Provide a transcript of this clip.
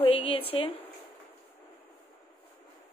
হয়ে গিয়েছে।